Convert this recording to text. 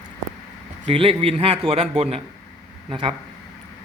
หรือเลข VIN 5 ตัวด้านบนนะครับ